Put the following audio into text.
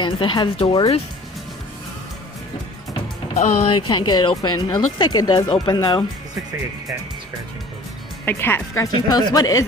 It has doors. Oh, I can't get it open. It looks like it does open though. This looks like a cat scratching post. A cat scratching post? What is